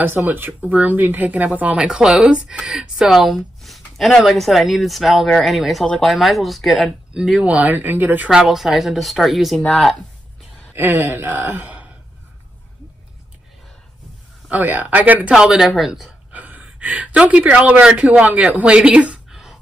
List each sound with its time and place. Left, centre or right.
0.0 s speech: right; by 7.4 s centre
7.4 s speech: centre
8.3 s speech: centre
10.7 s speech: right
14.5 s speech: right
15.3 s speech: centre
16.3 s speech: centre